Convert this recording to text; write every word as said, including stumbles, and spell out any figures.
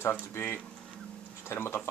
Tough to beat. Just hit him with a